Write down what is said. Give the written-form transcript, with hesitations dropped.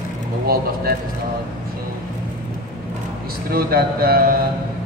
In the world of tennis now. So it's true that.